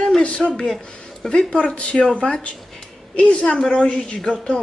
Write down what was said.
Możemy sobie wyporcjować i zamrozić gotowe.